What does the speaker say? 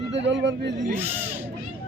জল বার করে দিলি।